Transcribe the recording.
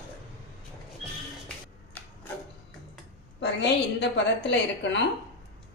பாருங்க, இந்த பதத்தில் இருக்கணும்.